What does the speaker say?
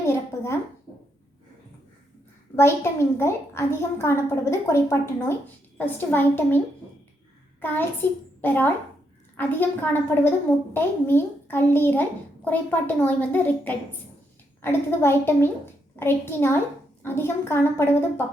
நிரப்புக. வைட்டமின்கள் அதிகம் காணப்படுவது குறைபாட்டு நோய். First vitamin calciferol அதிகம் காணப்படுவது முட்டை, மீன், கல்லீரல். குறைபாட்டு நோய் வந்து ரிக்கட்ஸ். அடுத்தது வைட்டமின் ரெட்டினால் அதிகம் காணப்படுவது.